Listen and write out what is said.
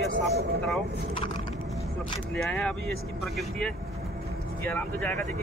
सांप को खतरा हो, सुरक्षित ले आए हैं। अभी ये इसकी प्रकृति है, ये आराम से जाएगा। देखिए।